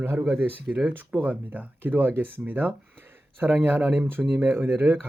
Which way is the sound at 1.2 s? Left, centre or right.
Right.